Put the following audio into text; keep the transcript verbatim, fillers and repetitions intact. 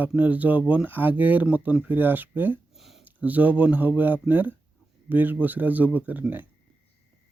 আপনার যৌবন আগের মতন ফিরে আসবে, যৌবন হবে আপনার বিশ বছরের যুবকের ন্যায়।